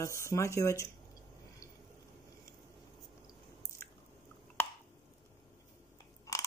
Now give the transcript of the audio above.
Смакивать.